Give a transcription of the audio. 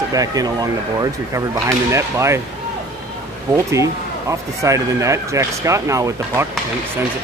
Back in along the boards, recovered behind the net by Bolty. Off the side of the net. Jack Scott now with the puck and sends it.